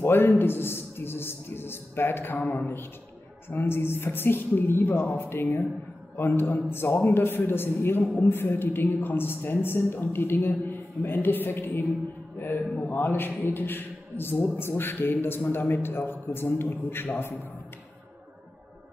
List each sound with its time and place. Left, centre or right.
0.0 s a man's voice: left